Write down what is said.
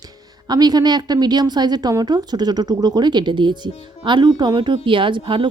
আমি এখানে একটা মিডিয়াম সাইজের টমেটো ছোটো ছোটো টুকরো করে কেটে দিয়েছি। আলু, টমেটো, পেঁয়াজ ভালো।